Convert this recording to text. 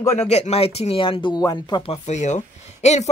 Gonna get my thingy and do one proper for you. In.